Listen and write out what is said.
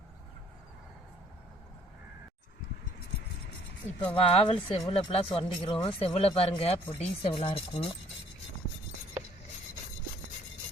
இப்போ வாவல் செவ்வுல ஃபுல்லாக சுரண்டிக்கிறோம். செவ்வுல பாருங்க, பொடி செவலாக இருக்கும்.